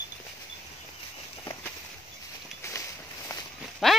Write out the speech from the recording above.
ไป